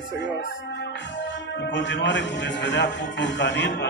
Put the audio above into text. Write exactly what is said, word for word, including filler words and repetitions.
Serios. În continuare puteți vedea cuplul canin.